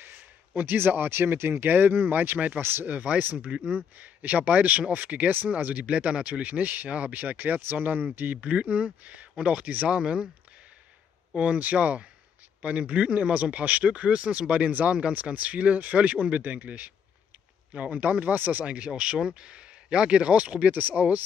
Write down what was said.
Und diese Art hier mit den gelben, manchmal etwas weißen Blüten. Ich habe beide schon oft gegessen, also die Blätter natürlich nicht, ja, habe ich ja erklärt, sondern die Blüten und auch die Samen. Und ja, bei den Blüten immer so ein paar Stück höchstens und bei den Samen ganz, ganz viele, völlig unbedenklich. Ja, und damit war es das eigentlich auch schon. Ja, geht raus, probiert es aus.